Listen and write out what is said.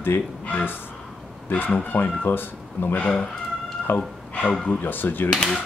Dead, there's no point, because no matter how good your surgery is,